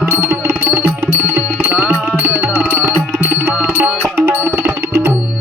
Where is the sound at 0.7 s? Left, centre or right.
Right.